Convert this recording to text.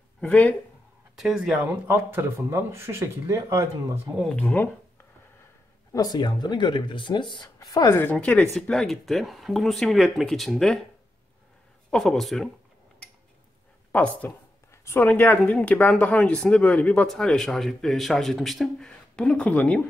Ve tezgahımın alt tarafından şu şekilde aydınlatma olduğunu, nasıl yandığını görebilirsiniz. Farz edelim ki elektrikler gitti. Bunu simüle etmek için de off'a basıyorum. Bastım. Sonra geldim, dedim ki ben daha öncesinde böyle bir batarya şarj etmiştim. Bunu kullanayım.